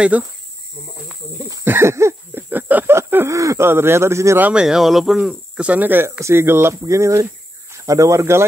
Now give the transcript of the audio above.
Itu? Oh, ternyata di sini ramai ya, walaupun kesannya kayak si gelap begini tadi. Ada warga.